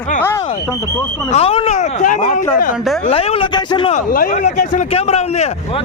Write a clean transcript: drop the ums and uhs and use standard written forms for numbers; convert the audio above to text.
అవును, మాట్లాడుతుంటే live location camera ఉంది.